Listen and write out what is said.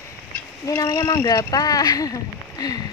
Ini namanya mangga apa?